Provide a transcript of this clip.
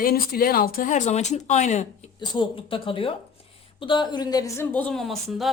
En üstü ile en altı her zaman için aynı soğuklukta kalıyor. Bu da ürünlerinizin bozulmamasında.